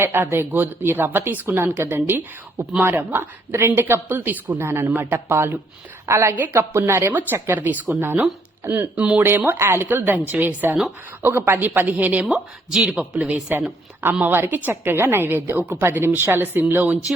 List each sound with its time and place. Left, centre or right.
0.0 s speech: right
6.1 s speech: right
7.1 s a woman's voice: right
7.3 s speech: right
7.6 s a woman's voice: right